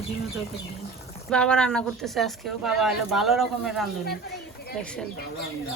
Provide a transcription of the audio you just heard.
বাবা রান্না করতেছে আজকেও। বাবা হলো ভালো রকমের রাঁধুনি, দেখছেন।